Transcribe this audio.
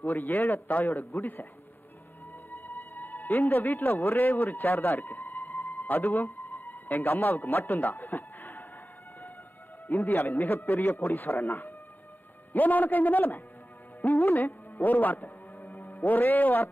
ஒரு ஏழை தாயோட குடிசை. இந்த வீட்டுல ஒரே ஒரு சேர் தான் இருக்கு, அதுவும் எங்க அம்மாவுக்கு மட்டும்தான். இந்தியாவின் மிகப்பெரிய கோடீஸ்வரன் ஏன் உனக்கு இந்த நிலைமை? நீ ஊன்னு ஒரு வார்த்தை, ஒரே வார்த்தை.